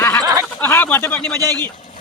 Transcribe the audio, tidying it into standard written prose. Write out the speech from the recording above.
હા, વોટર પાર્કની મજા આવી ગઈ.